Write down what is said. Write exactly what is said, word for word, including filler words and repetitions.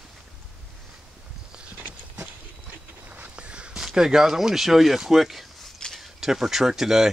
Okay guys, I want to show you a quick tip or trick today.